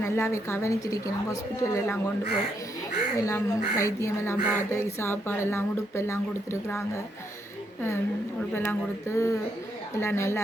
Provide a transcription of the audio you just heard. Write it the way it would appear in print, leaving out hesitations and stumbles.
நல்லாவே கவனிச்சிருக்கணும். ஹாஸ்பிட்டல் எல்லாம் கொண்டு போய் எல்லாம் வைத்தியம் எல்லாம் பார்த்து சாப்பாடெல்லாம் உடுப்பெல்லாம் கொடுத்துருக்குறாங்க. உடுப்பெல்லாம் கொடுத்து எல்லாம் நல்லா.